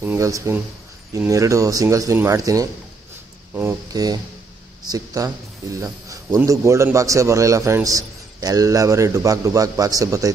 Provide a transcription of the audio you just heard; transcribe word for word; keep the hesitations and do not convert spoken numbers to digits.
Single spin, ಇನ್ನೆರಡು single spin ಮಾಡ್ತೀನಿ. Okay, ಸಿಗ್ತಾ ಇಲ್ಲ. ಒಂದು ಗೋಲ್ಡನ್ ಬಾಕ್ಸೇ ಬರಲಿಲ್ಲ ಫ್ರೆಂಡ್ಸ್, ಎಲ್ಲ ಬರೀ ಡುಬಾಕ್ ಡುಬಾಕ್ ಬಾಕ್ಸೇ ಬರ್ತೈತೆ.